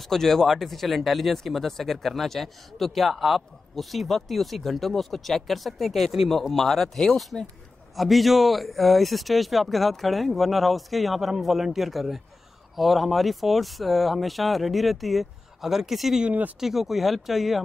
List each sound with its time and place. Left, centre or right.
0.0 s speech: centre
16.3 s speech: right
16.5 s speech: centre